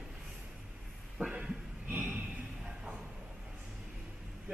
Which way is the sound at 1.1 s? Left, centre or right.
Centre.